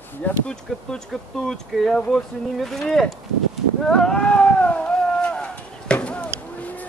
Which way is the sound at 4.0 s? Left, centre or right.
Centre.